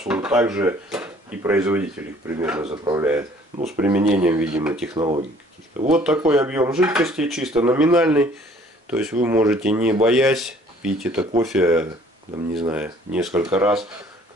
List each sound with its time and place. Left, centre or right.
0.0 s speech: centre
4.9 s speech: centre
5.9 s speech: centre